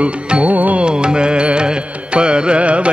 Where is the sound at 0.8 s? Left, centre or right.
Right.